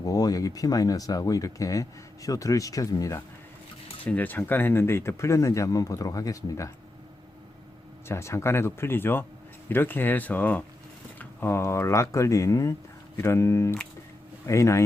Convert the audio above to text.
여기 P-하고 이렇게 쇼트를 시켜줍니다. 이제 잠깐 했는데 이때 풀렸는지 한번 보도록 하겠습니다. 자, 잠깐 해도 풀리죠. 이렇게 해서 lock 걸린 이런 A9.